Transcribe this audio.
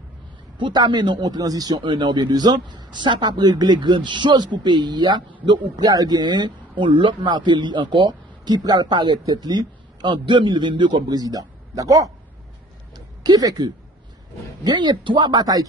Pou ta mennen yon tranzisyon 1 an oubyen 2 zan, sa p ap regle grand choz pou peyi a, donk ou pral genyen yon lòt Martelly ankò ki pral parèt tèt li an 2022 kòm prezidan. Dakò? Ki fè ke genyen 3 batay.